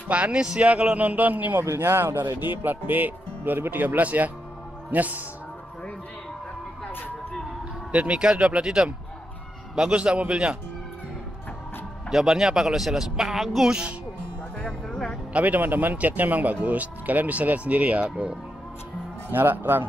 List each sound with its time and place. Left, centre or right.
0.1 s a man's voice: right
1.7 s speech: right
7.9 s a man's voice: right
9.9 s a man's voice: right
12.1 s speech: centre
14.6 s speech: centre
15.3 s speech: right
19.3 s speech: right